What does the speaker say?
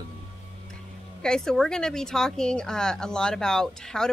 Okay, so we're going to be talking a lot about how to